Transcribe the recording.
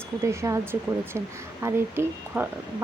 বিস্কুটের সাহায্য করেছেন। আর এটি।